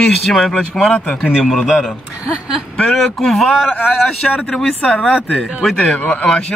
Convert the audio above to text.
Știi ce mai îmi place cum arată? Când e murdară. Pentru că cumva așa ar trebui să arate. Da. Uite, mașina.